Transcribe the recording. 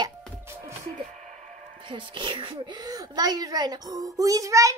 Yeah. I thought he was right now. He's right.